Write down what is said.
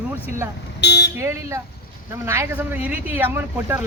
Rules ಇಲ್ಲ, ಕೇಳಿಲ್ಲ. ನಮ್ಮ ನಾಯಕ ಸಮುದಾಯ ಈ ರೀತಿ ಅಮ್ಮನ ಕೊಟ್ಟಾರಲ್ಲ.